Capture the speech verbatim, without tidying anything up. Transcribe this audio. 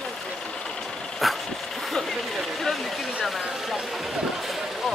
그런 느낌이잖아.